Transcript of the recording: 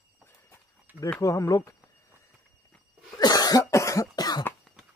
देखो हम लोग।